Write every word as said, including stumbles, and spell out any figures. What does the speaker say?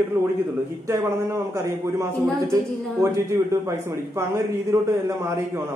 ഓടിക്കത്തുള്ളൂ. ഹിറ്റായ പടം തന്നെ നമുക്കറിയാം, ഇപ്പൊ ഒരു മാസം ഓടിച്ചിട്ട് O T T വിട്ട് പൈസ മേടിക്കും. ഇപ്പൊ അങ്ങനെ രീതിയിലോട്ട് എല്ലാം മാറിയിരിക്കുവാണ്.